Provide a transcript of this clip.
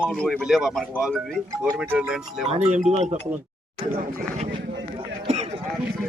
ఇవి లేవా మనకు? ఇవి గవర్నమెంట్ ల్యాండ్స్ లేవా?